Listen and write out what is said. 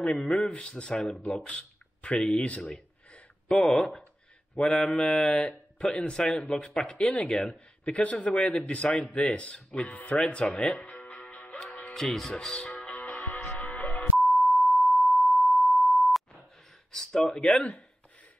Removes the silent blocks pretty easily. But when I'm putting the silent blocks back in again, because of the way they've designed this with the threads on it, Jesus. Start again.